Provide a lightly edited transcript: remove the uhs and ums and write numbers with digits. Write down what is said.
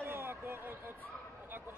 Ako.